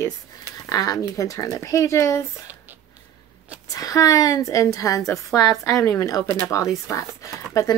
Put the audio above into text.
You can turn the pages. Tons and tons of flaps. I haven't even opened up all these flaps. But the